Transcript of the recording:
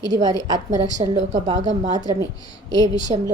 ఇది వారి ఆత్మరక్షణలో ఒక భాగం మాత్రమే. ఏ విషయంలో.